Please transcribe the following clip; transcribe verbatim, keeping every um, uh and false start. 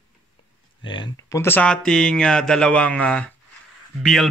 Ayan. Punta sa ating uh, dalawang uh, B L.